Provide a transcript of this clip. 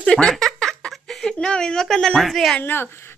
No, mismo cuando los vean, no.